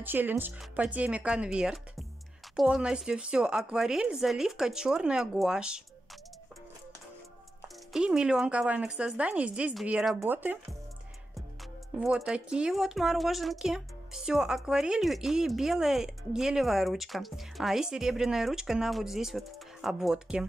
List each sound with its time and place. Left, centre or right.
0.0 s speech: centre
7.6 s speech: centre
12.3 s speech: centre